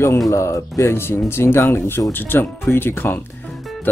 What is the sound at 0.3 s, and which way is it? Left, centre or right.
Speech, left.